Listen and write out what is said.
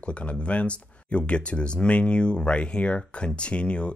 Click on advanced. You'll get to this menu right here, continue.